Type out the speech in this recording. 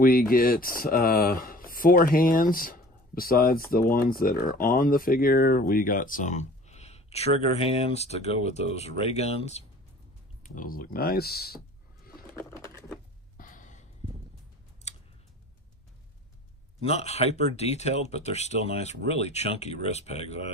We get 4 hands besides the ones that are on the figure. We got some trigger hands to go with those Rayguns. Those look nice. Not hyper detailed, but they're still nice. Really chunky wrist pegs.